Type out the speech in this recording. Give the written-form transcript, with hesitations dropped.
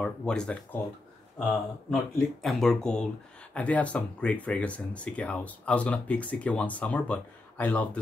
What is that called? Not amber gold. And they have some great fragrance in CK House. I was gonna pick CK One Summer, but I love this.